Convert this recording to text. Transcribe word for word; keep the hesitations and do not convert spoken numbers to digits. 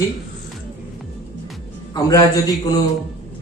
আমরা যদি কোনো।